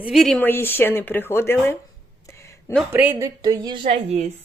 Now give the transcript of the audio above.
Звірі мої ще не приходили. Ну, прийдуть, то їжа є.